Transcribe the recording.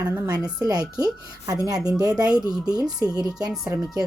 മനസ്സിലാക്കി അതിനെ അതിന്റേതായ രീതിയിൽ സ്വീകരിക്കാൻ ശ്രമിക്കുക.